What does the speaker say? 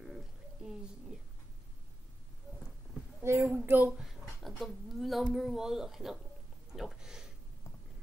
Easy. There we go. At the number one. Okay, nope. Nope.